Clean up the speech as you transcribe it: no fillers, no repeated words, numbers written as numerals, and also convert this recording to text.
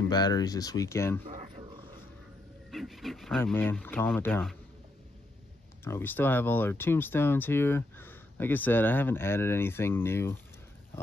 Batteries this weekend. All right, man, calm it down. All right, we still have all our tombstones here. Like I said, I haven't added anything new.